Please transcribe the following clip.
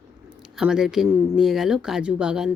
আমাদেরকে নিয়ে গেল কাজু বাগান।